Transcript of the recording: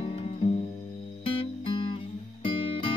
(no speech)